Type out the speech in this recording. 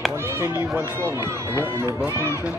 One's 10U, one's 12U. And they're both in 10?